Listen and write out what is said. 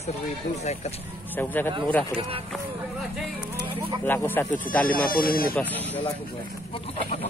1050. 1050 murah, bro. Laku 1.050.000 ini, bos. Udah laku, bos.